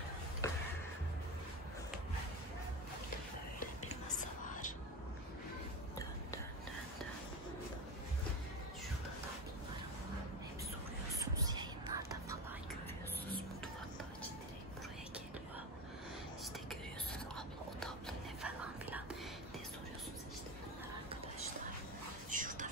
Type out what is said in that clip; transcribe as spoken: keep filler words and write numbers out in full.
Böyle bir masa var. Dön dön dön dön. Şurada tablolarım var. Hep soruyorsunuz, yayınlarda falan görüyorsunuz. Mutfakta açı direkt buraya geliyor. İşte görüyorsunuz abla o tablo ne falan filan diye soruyorsunuz. İşte bunlar arkadaşlar. Şurada.